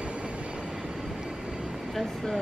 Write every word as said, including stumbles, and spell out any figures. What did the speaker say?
That's the